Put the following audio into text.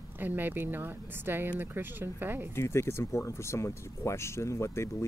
And maybe not stay in the Christian faith. Do you think it's important for someone to question what they believe?